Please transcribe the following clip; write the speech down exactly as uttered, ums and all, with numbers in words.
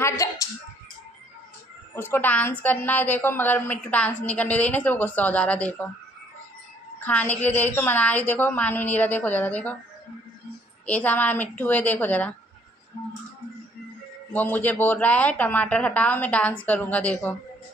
हट जा। उसको डांस करना है देखो, मगर मिट्टू डांस नहीं करने दे रही ना, इसलिए वो गुस्सा हो जा रहा है। देखो खाने के लिए दे रही तो मना रही, देखो मान भी नहीं रहा। देखो जरा, देखो ऐसा हमारा मिट्टू है, देखो जरा। वो मुझे बोल रहा है टमाटर हटाओ मैं डांस करूँगा। देखो।